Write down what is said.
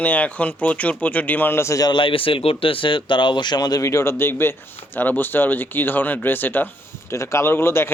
এখন প্রচুর প্রচুর ডিমান্ড আছে, যারা লাইভে সেল করতেছে তারা অবশ্যই আমাদের ভিডিওটা দেখবে, তারা বুঝতে পারবে যে কী ধরনের ড্রেস এটা। তো এটা কালারগুলো দেখা।